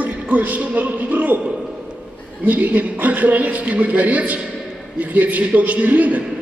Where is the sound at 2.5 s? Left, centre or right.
Right.